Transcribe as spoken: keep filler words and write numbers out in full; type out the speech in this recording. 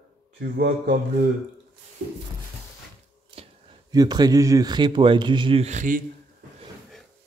Tu vois, comme le je prie Jésus-Christ pour être Jésus-Christ.